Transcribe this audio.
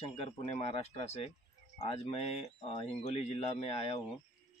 शंकर, पुणे, महाराष्ट्र से। आज मैं हिंगोली जिला में आया हूँ।